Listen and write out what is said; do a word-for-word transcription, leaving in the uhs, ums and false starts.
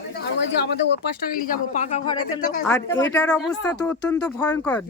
আর ওই যে আমাদের ওই পাশটাকে নিয়ে যাবো, পাকা ঘরেতে লোক। আর এটার অবস্থা তো অত্যন্ত ভয়ঙ্কর।